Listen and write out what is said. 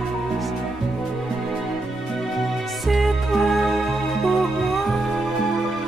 C'est toi pour moi.